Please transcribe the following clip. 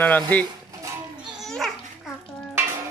Nanti.